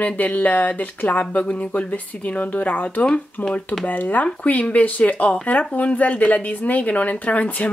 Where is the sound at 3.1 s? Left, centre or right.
Centre.